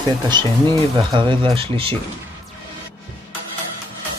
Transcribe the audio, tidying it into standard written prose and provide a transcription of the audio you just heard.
סט השני ואחרי זה השלישי.